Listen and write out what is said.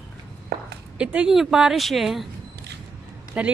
Ito yung parish eh.